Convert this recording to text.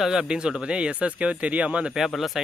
அப்படின்னு சொல்லிட்டு பார்த்தீங்கன்னா எஸ்எஸ்கே தெரியாமல் அந்த பேப்பரில் சைன்.